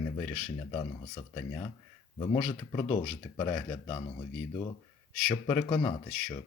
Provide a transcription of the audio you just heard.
Вирішення даного завдання ви можете продовжити перегляд даного відео, щоб переконатися, що